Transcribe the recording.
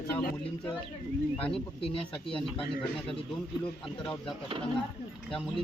मुलींचं पाणी पिण्यासाठी आणि पाणी भरण्यासाठी 2 किलो अंतरावर जात असताना त्या मुली.